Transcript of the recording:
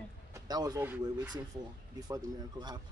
That was what we were waiting for before the miracle happened.